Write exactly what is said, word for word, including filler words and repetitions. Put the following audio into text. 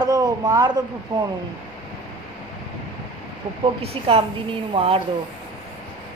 दो, मार दो फुफ्फो नूं। फुफ्फो किसी काम दी नहीं, मार दो।